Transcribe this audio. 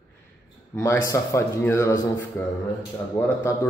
mais safadinhas elas vão ficando, né? Agora tá